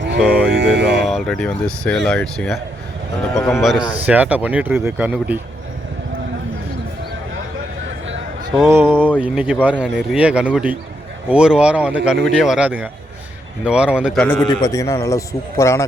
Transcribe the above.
So இதில் already வந்து sale ஆகிடுச்சுங்க. அந்த பக்கம் பாரு, சேட்டை பண்ணிகிட்ருக்குது கன்றுக்குட்டி. ஸோ இன்றைக்கி பாருங்கள், நிறைய கன்றுக்குட்டி. ஒவ்வொரு வாரம் வந்து கன்றுக்குட்டியே வராதுங்க. இந்த வாரம் வந்து கன்றுக்குட்டி பார்த்திங்கன்னா நல்லா சூப்பரான.